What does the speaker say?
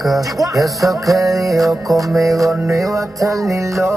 Y eso que dijo conmigo no iba a estar ni loca.